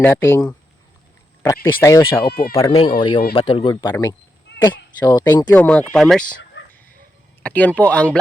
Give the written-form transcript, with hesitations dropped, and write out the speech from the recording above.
Nating practice tayo sa upo farming or yung bottle gourd farming. Okay, so thank you mga farmers. At yun po ang vlog.